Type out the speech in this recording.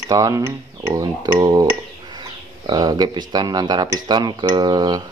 Piston untuk gap piston antara piston ke